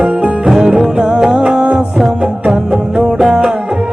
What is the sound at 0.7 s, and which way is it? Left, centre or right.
Music, right.